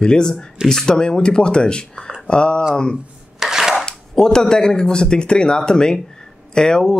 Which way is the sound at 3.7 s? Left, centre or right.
Centre.